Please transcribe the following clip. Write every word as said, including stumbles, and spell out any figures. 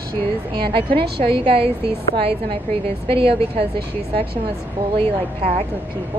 Shoes, and I couldn't show you guys these slides in my previous video because the shoe section was fully like packed with people.